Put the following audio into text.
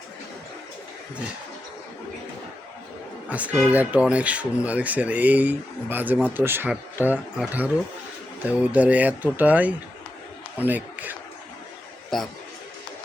আজকে ওয়েদারটা অনেক সুন্দর, দেখছেন? এই বাজে মাত্র 7:18, তাই ওয়েদারে এতটাই অনেক তাপ।